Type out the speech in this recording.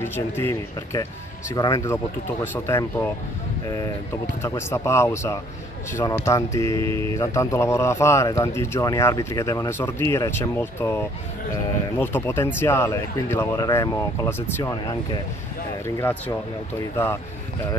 Vigentini, perché sicuramente dopo tutto questo tempo, dopo tutta questa pausa, ci sono tanto lavoro da fare, tanti giovani arbitri che devono esordire, c'è molto potenziale e quindi lavoreremo con la sezione. Anche ringrazio le autorità del